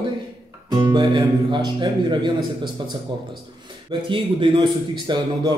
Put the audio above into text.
BM ir HM yra vienas ir tas pats akordas. Bet jeigu dainoj sutiksite naudojam.